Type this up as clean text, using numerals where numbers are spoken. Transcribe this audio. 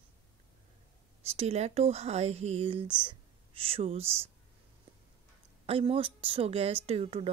Stiletto high heels shoes. I must suggest you to